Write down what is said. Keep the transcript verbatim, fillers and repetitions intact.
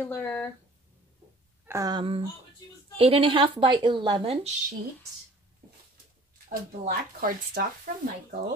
Um, eight and a half by eleven sheet of black cardstock from Michaels.